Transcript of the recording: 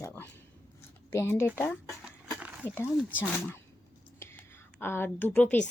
দেখো প্যান্ট এটা, এটা জামা। আর দুটো পিস।